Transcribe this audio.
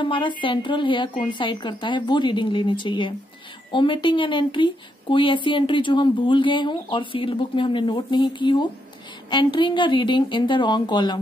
हमारा central hair coincide करता है वो रीडिंग लेनी चाहिए। Omitting an entry, कोई ऐसी एंट्री जो हम भूल गए हों और फील्ड बुक में हमने नोट नहीं की हो। Entering a reading in the wrong column.